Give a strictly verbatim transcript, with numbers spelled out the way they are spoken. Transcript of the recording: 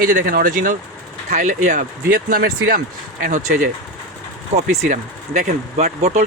এই যে দেখেন অরিজিনাল থাইল্যান্ড ইয়া ভিয়েতনামের সিরাম অ্যান্ড হচ্ছে যে কপি সিরাম। দেখেন, বাট বোতল।